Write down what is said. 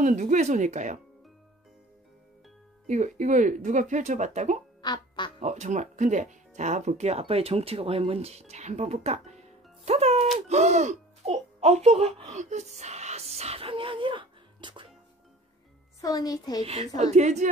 누구의 손일까요? 이걸 누가 펼쳐봤다고? 아빠. 정말. 근데 자, 볼게요. 아빠의 정체가 과연 뭔지. 자, 한번 볼까? 타다! 아빠가 사람이 아니라 누구야? 손이 돼지 손. 돼지.